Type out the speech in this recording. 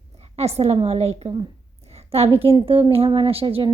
আসসালামু আলাইকুম। তো আমি কিন্তু মেহমান আসার জন্য।